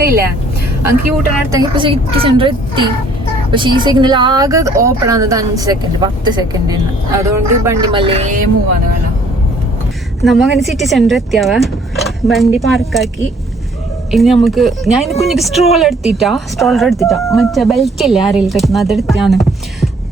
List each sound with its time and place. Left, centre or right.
0.0 s speech: right
1.5 s a woman's voice: centre
10.2 s speech: centre
14.1 s speech: centre